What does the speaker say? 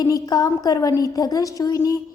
તેની કામ કરવાની ધગશ જોઈને.